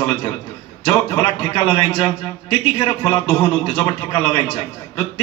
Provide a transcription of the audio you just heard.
चलन थियो। जब खोला ठेक्का लगाइन्छ त्यतिखेर खोला दोहन हुन्थ्यो, जब ठेक्का लगाइन्छ। र।